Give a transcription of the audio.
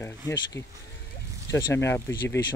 Agnieszki. Ciocia miała być 90.